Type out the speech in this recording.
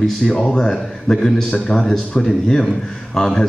We see all that the goodness that God has put in him has.